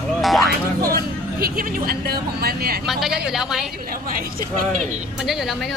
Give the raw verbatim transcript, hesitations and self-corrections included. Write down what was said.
ทุกคนพริกที่มันอยู่อันเดิมของมันเนี่ย มันก็เยอะอยู่แล้วไหม อยู่แล้วไหม ใช่ มันเยอะอยู่แล้วไหม?